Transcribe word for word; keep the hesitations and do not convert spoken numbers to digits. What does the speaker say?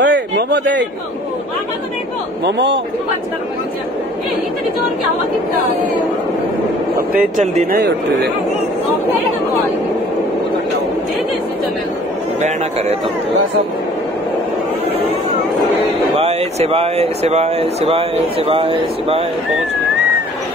ओए मोमो देख, मोमो इतनी जोर की हवा कितना अब तेज चल दी ना ये ट्रेन। बहना करे तुम। बाय से बाय से बाय से बाय से बाय से बाय पहुंच गए।